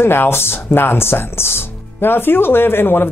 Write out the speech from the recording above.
And Alf's nonsense. Now, if you live in one of